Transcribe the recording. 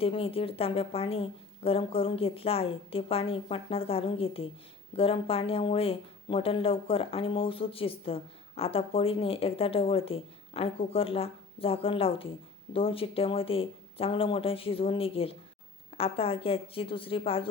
ते मी 1.5 तांब्या पाणी गरम करून घेतलं आहे. ते पाणी मटणात घालून घेते. गरम पाण्यामुळे मटण लवकर आणि मऊसूत शिजतं. आता पळीने एकदा ढवळते आणि कुकरला झाकण लावते. 2 शिट्ट्यामध्ये चांगलं मटण शिजवून निघेल. आता गॅसची दुसरी बाजू.